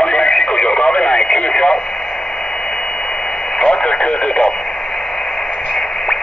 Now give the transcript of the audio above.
Mexico, J9 QSL. Roger, QSL.